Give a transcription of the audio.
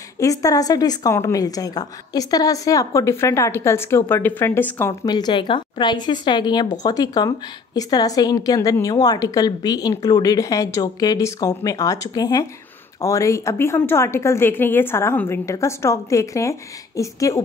इस तरह से डिस्काउंट मिल जाएगा। इस तरह से आपको डिफरेंट आर्टिकल्स के ऊपर डिफरेंट डिस्काउंट मिल जाएगा। प्राइसेस रह गई हैं बहुत ही कम। इस तरह से इनके अंदर न्यू आर्टिकल भी इंक्लूडेड हैं जो कि डिस्काउंट में आ चुके हैं। और अभी हम जो आर्टिकल देख रहे हैं ये सारा हम विंटर का स्टॉक देख रहे हैं। इसके।